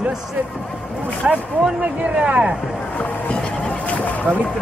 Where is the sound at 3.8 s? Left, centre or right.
Left.